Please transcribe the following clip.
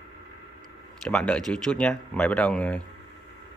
Các bạn đợi chút chút nhé, máy bắt đầu.